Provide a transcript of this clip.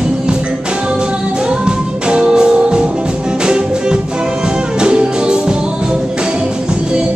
Do you know what I know? We go.